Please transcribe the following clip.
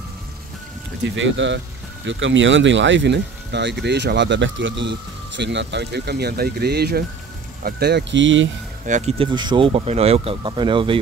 A gente veio caminhando em live, né? Da igreja lá, da abertura do Sonho de Natal. A gente veio caminhando da igreja até aqui. Aí aqui teve o show, o Papai Noel veio.